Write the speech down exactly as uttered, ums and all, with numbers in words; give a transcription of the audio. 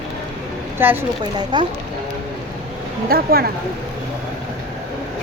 चारशे रुपयाला आहे का? दाखवा ना.